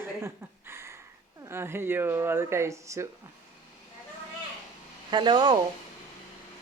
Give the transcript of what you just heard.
അയ്യോ, അത് കഴിച്ചു. ഹലോ.